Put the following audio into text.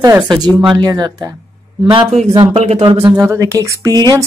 है, सजीव मान लिया जाता है। मैं आपको एग्जांपल के तौर पे समझाता हूँ। देखिए, एक्सपीरियंस।